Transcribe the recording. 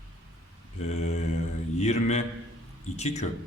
22 kök.